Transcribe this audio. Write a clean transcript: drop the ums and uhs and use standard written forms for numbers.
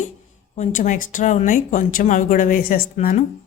కొంచెం ఎక్స్ట్రా ఉన్నాయి, కొంచెం అవి కూడా వేసేస్తున్నాను.